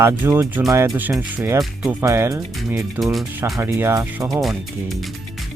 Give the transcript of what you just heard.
রাজু, জুনায়েদ হোসেন শুয়েব, তুফায়েল, মিরদুল, শাহরিয়া সহ অনেকেই।